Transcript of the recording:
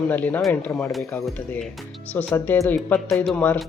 ನಲ್ಲಿ ನಾವು ಎಂಟರ್ ಮಾಡಬೇಕಾಗುತ್ತದೆ. ಸೊ ಸದ್ಯ ಇದು 25 ಮಾರ್ಕ್ಸ್.